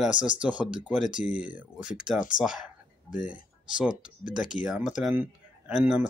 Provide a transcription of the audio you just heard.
أساس تاخذ quality و effect ات صح بصوت بدك اياه. مثلا عندنا.